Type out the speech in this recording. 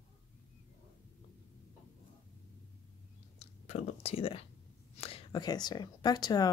Put a little 2 there. Okay, so back to our